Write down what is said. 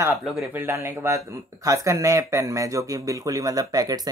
आप लोग रिफिल डालने के बाद, खासकर नए पेन में जो कि बिल्कुल ही मतलब पैकेट से।